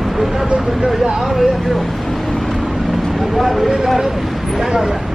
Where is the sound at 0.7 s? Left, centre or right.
Centre.